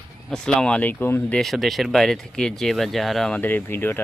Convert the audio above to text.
আসসালামু আলাইকুম। দেশ ও দেশের বাইরে থেকে যে বা যাহারা আমাদের এই ভিডিওটা